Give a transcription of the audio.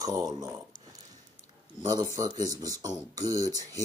Call log. Motherfuckers was on Good's head.